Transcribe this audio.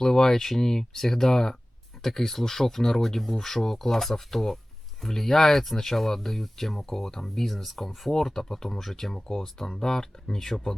Впливає чи ні. Всегда такий слушок в народі був, що клас авто влияет. Сначала отдают тем, у кого там бизнес, комфорт, а потом уже тем, у кого стандарт. Ничего.